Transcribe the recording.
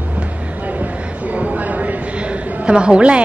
同埋好靚。